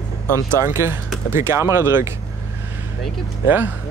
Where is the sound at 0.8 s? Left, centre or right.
Right.